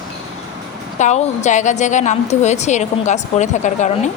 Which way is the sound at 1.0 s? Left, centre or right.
Left.